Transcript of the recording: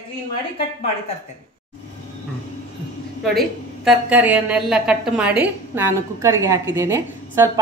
Clean ಮಾಡಿ cut ಮಾಡಿ ತರ್ತೇನೆ. ನೋಡಿ, ತರಕಾರಿಯನ್ನೆಲ್ಲ ಕಟ್ ಮಾಡಿ ನಾನು ಕುಕ್ಕರ್ಗೆ ಹಾಕಿದ್ದೇನೆ. ಸ್ವಲ್ಪ.